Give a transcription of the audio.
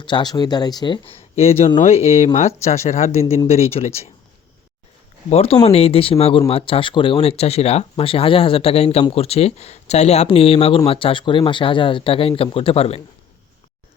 চাষ হয়ে দাঁড়াইছে। এই জন্যই এই মাছ চাষের হার দিন দিন বেড়েই চলেছে। বর্তমানে এই দেশি মাগুর মাছ চাষ করে অনেক চাষিরা মাসে হাজার হাজার টাকা ইনকাম করছে। চাইলে আপনিও এই মাগুর মাছ চাষ করে মাসে হাজার হাজার টাকা ইনকাম করতে পারবেন।